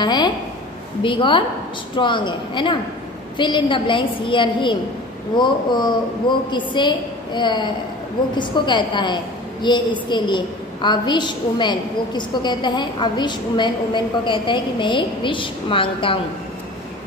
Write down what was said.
है? बिग और स्ट्रॉन्ग है, है ना। Fill in the blanks, hear him. वो किसको कहता है ये इसके लिए? A wish women. वो किसको कहता है? A wish women, women को कहता है कि मैं एक विश मांगता हूँ।